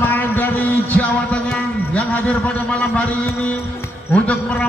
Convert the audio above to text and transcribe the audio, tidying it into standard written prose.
Dari Jawa Tengah yang hadir pada malam hari ini untuk.